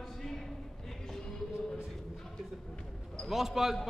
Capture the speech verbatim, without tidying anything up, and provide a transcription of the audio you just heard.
Vores bold.